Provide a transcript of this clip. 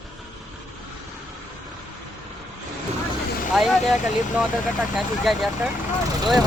આ એમ કહે કે લિફ્ટ નો ઓર્ડર કરતા ખેંચી જાય ટ્રેક્ટર. જોઈએ.